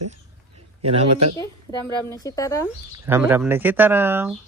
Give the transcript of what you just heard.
એને બતા. રામ રામ ને સીતારામ. રામ રામ ને સીતારામ.